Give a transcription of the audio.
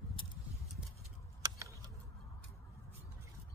(no speech)